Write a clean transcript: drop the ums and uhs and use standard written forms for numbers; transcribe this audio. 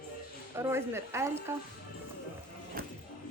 Розмір L.